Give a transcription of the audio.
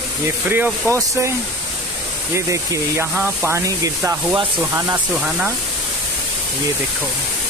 ये free of cost है। ये देखिए यहाँ पानी गिरता हुआ सुहाना सुहाना, ये देखो।